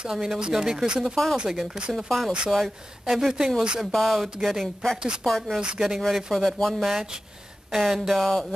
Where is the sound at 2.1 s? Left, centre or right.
Centre.